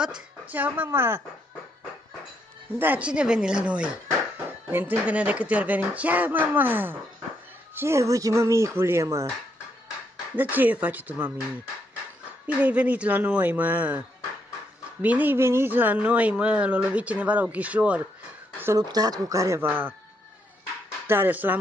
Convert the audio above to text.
Ceau, mama! Da, cine vine la noi? Ne întâmpină de câte ori venim. Ceau, mama! Ce faci, mămicule, mă? De ce faci tu, mami? Bine ai venit la noi, mă! Bine ai venit la noi, mă! L-a lovit cineva la ochișor. S-a luptat cu careva. Tare slab.